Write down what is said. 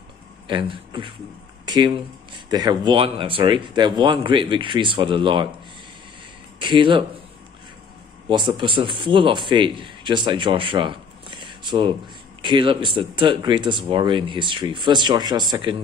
and they have won great victories for the Lord. Caleb was a person full of faith, just like Joshua. So Caleb is the third greatest warrior in history. First Joshua, second